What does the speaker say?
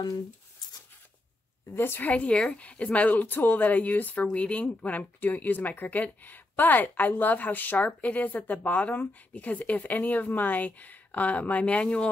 This right here is my little tool that I use for weeding when I'm using my Cricut. But I love how sharp it is at the bottom, because if any of my